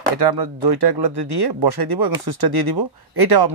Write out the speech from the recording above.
এটা আমরা দইটা এগুলোতে দিয়ে বসাই দিব এবং সুইচটা দিয়ে দিব। এটাও।